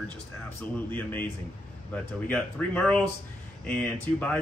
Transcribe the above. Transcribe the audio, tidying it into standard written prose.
Just absolutely amazing. But we got 3 Merles and 2